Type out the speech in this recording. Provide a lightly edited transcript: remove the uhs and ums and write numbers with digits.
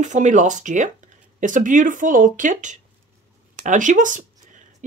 For me last year. It's a beautiful orchid. And she was,